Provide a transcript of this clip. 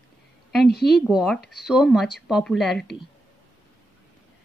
And he got so much popularity.